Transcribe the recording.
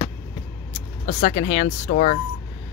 A secondhand store.